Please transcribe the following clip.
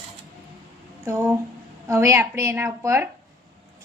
તો હવે આપણે એના ઉપર.